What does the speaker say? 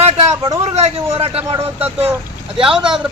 ಬಡವರಿಗಾಗಿ ಹೋರಾಟ ಮಾಡುವಂಥದ್ದು ಅದು ಯಾವುದಾದ್ರೂ.